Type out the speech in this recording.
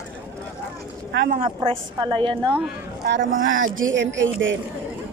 Ah, mga press pala yan, no? Para mga GMA din.